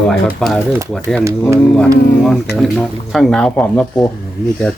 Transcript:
ไหว้พระป่าเด้อ ปวดแฮงอยู่ นวดนอนก็เลยนอน ทั้งหนาวพร้อมเนาะปู่ มีแต่